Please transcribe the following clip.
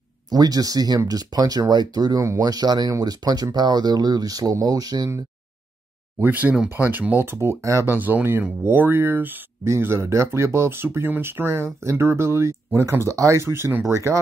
We just see him just punching right through them, one-shotting him with his punching power. They're literally slow motion. We've seen him punch multiple Amazonian warriors, beings that are definitely above superhuman strength and durability. When it comes to ice, we've seen him break out